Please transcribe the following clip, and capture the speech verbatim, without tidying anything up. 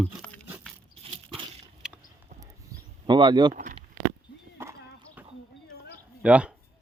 เพราะว่าเดี๋ยว เดี๋ยว